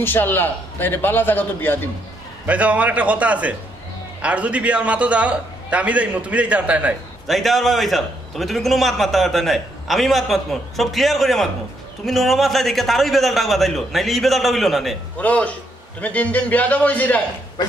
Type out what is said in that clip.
ইনশাআল্লাহ তাইরে বালা জাগাত বিয়া দিমু। ভাইসাব, আমার একটা কথা আছে, আর যদি বিয়ার মাতো যাও, তে আমি যাইমু, তুমি যাইতা পারতায় নায়। যাইতা পারবায় ভাইসাব, তবে তুমি কুনু মাত মাততা পারতায় নায়। আমি মাত মাতমু, সব ক্লিয়ার করিয়া মাতমু। তুমি নরম আছলায় দেখিয়া তারই বেজালটা বাজাইলো, নাইলে ই বেজালটা অইলো না নে। পুরুষ, তুমি দিন দিন বেয়াদব অইযিরায়। ভাইসাব,